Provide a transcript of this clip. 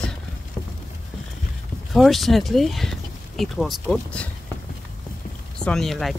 Fortunately, it was good. It's only like